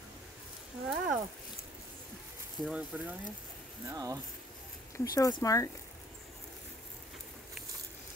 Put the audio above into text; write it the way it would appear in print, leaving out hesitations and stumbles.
Hello. You want to put it on you? No. Come show us, Mark.